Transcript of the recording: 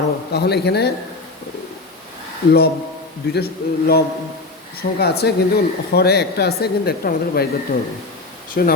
তাহলে এখানে লব দুইটা লব সংখ্যা আছে, কিন্তু হরে একটা আছে, কিন্তু একটা আমাদের বাইর করতে হবে। সেজন্য।